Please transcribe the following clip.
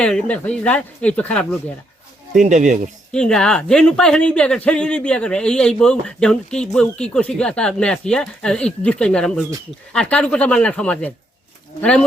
Message যায়, এই তো খারাপ লোক এরা। তিনটা বিয়ে করছে। তিনটা যে উপায় হেনে বিয়ে করে, ছেলে বিয়ে করে। এই বউ দেখুন কি বউ কি করছে, তার মেয়ে এই দুষ্টাইমি আরম্ভ করছি। আর কারো কথা মান না সমাজের।